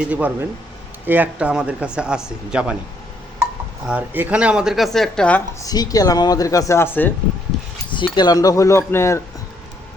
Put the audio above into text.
দিতে পারবেন। এই একটা আমাদের কাছে আছে জাপানি। আর এখানে আমাদের কাছে একটা সি ক্যালাম আমাদের কাছে আছে। সি ক্যালামটা হলো আপনার।